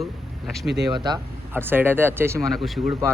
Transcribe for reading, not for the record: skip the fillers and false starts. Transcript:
లక్ష్మీదేవత. అటు సైడ్ అయితే వచ్చేసి మనకు శివుడు.